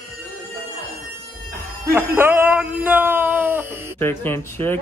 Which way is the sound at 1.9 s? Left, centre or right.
Centre.